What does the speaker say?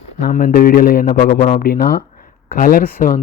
நாம் இந்த வீடியோவில் என்ன பார்க்க போகிறோம் அப்படின்னா, கலர்ஸை வந்து.